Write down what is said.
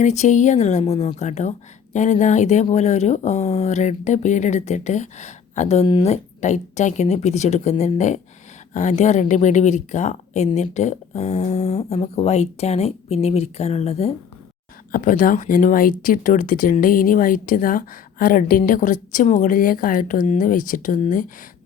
അങ്ങനെ ചെയ്യാന്നുള്ളത് നമുക്ക് നോക്കാം കേട്ടോ. ഞാനിതാ ഇതേപോലെ ഒരു റെഡ് ബീഡെടുത്തിട്ട് അതൊന്ന് ടൈറ്റാക്കി ഒന്ന് പിരിച്ചെടുക്കുന്നുണ്ട്. ആദ്യം റെഡ് ബീഡ് പിരിക്കുക, എന്നിട്ട് നമുക്ക് വൈറ്റാണ് പിന്നെ പിരിക്കാനുള്ളത്. അപ്പോൾ ഇതാ ഞാൻ വൈറ്റ് ഇട്ട് കൊടുത്തിട്ടുണ്ട്. ഇനി വൈറ്റ് ഇതാ ആ റെഡിന്റെ കുറച്ച് മുകളിലേക്കായിട്ടൊന്ന് വെച്ചിട്ടൊന്ന്.